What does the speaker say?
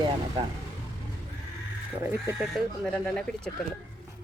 കേട്ടോ. കുറേ വിത്തിട്ടിട്ട് ഒന്ന് രണ്ടെണ്ണേ പിടിച്ചിട്ടുള്ളൂ.